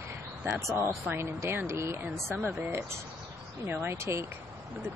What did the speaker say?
That's all fine and dandy, and some of it, you know, I take with a